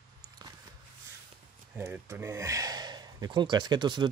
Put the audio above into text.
で今回スケートする。